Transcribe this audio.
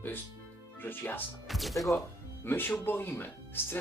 To jest rzecz jasna. Dlatego my się boimy.